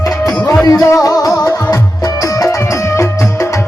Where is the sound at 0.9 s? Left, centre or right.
Left.